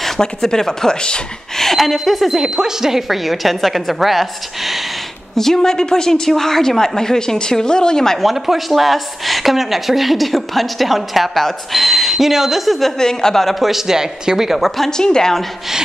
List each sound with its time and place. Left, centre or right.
0.2 s speech: centre
2.4 s speech: centre
3.1 s speech: centre
5.4 s a woman's voice: centre
8.2 s speech: centre
12.9 s a woman's voice: left
13.6 s speech: centre
14.9 s a woman's voice: left